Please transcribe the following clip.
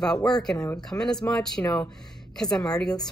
About work and I wouldn't come in as much, you know, because I'm already